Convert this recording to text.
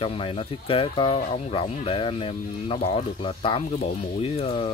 Trong này nó thiết kế có ống rỗng để anh em nó bỏ được là 8 cái bộ mũi.